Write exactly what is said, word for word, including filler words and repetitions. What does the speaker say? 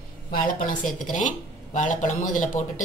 வாழைப்பழம் சேர்த்துக்கிறேன். வாழைப்பழமும் இதில் போட்டுட்டு.